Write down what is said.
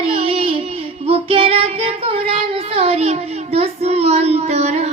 শরীফ, বুকে রাখ কোরআন শরীফ, দুশমন তোর।